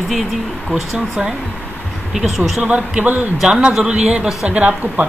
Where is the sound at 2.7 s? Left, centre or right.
Centre.